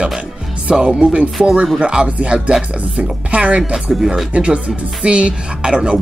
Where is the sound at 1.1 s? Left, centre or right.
Right.